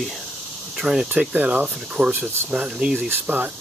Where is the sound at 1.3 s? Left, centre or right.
Right.